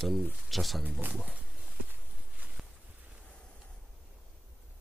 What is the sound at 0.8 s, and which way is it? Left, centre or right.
Speech, right.